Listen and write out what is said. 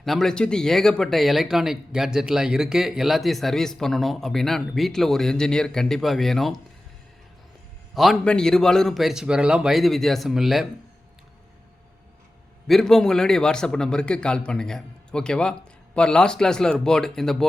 நம்மளை சுற்றி ஏகப்பட்ட எலக்ட்ரானிக் கேட்ஜெட்லாம் இருக்குது. எல்லாத்தையும் சர்வீஸ் பண்ணணும் அப்படின்னா வீட்டில் ஒரு என்ஜினியர் கண்டிப்பாக வேணும். ஆண் பெண் இருபாலரும் பயிற்சி பெறலாம், வயது வித்தியாசம் இல்லை. விருப்பம் உங்களுடைய வாட்ஸ்அப் நம்பருக்கு கால் பண்ணுங்கள். ஓகேவா? இப்போ லாஸ்ட் கிளாஸில் ஒரு போர்டு, இந்த போர்டு.